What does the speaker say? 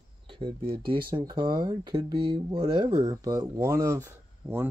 Could be a decent card, could be whatever, but one of one.